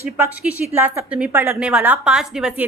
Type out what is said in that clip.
पक्ष की शीतला सप्तमी पर लगने वाला 5 दिवसीय।